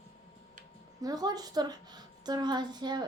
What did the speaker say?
Не хочеш вторгатися?